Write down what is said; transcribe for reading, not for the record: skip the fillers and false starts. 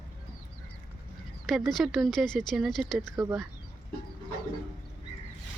పెద్ద చెట్టు ఉంచేసి చిన్న చెట్టు ఎత్తుకోబా.